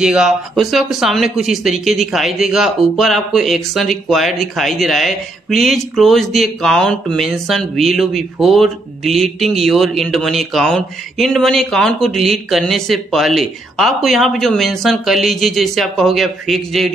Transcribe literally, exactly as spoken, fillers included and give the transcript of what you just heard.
उसके आपके सामने कुछ इस तरीके दिखाई देगा। ऊपर आपको एक्शन रिक्वायर्ड दिखाई दे रहा है, please close the account mention below before deleting your INDmoney account. INDmoney account को डिलीट करने से पहले आपको यहाँ पे जो मेंशन कर लीजिए, जैसे आपका हो गया फिक्स्ड।